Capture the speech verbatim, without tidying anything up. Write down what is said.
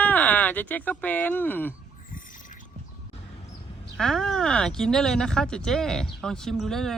เจเจก็เป็น อ่า กินได้เลยนะคะเจเจ ลองชิมดูได้เลย